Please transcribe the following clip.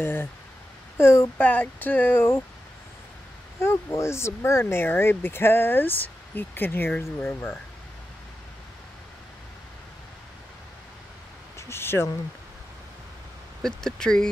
Move back to it was a burn area because you can hear the river. Just chilling with the trees.